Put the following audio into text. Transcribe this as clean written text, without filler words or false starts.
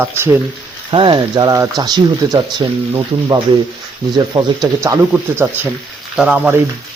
চাচ্ছেন, হ্যাঁ, যারা চাষি হতে চাচ্ছেন, নতুনভাবে নিজের প্রজেক্টটাকে চালু করতে চাচ্ছেন, তারা আমার এই